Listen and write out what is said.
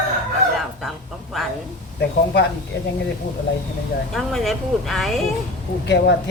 เล่าตามความฝัน แต่ของพระนี่แกยังไม่ได้พูดอะไรใช่ไหมยาย ยังไม่ได้พูดไหน พูดแค่ว่า